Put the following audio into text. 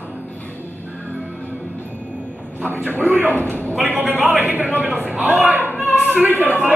Štapić je pojurio, koliko ga glave hitre noge nose, a ovaj slikar.